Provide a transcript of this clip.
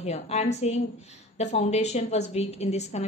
Here I am saying the foundation was weak in this connection.